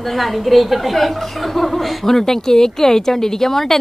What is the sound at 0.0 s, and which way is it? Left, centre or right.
Speech, centre.